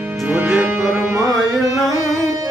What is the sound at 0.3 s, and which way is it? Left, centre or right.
Music, right.